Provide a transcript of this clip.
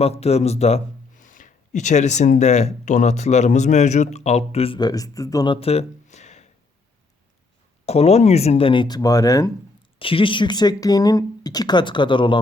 Baktığımızda içerisinde donatılarımız mevcut. Alt düz ve üst düz donatı. Kolon yüzünden itibaren kiriş yüksekliğinin iki katı kadar olan